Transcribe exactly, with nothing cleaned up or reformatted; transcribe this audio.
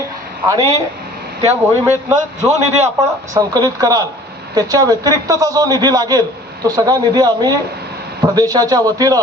आणि त्या मोहिमेतनं जो निधी आपण संकलित कराल, त्याच्या व्यतिरिक्तचा जो निधी लागेल तो सगळा निधी आम्ही प्रदेशाच्या वतीनं.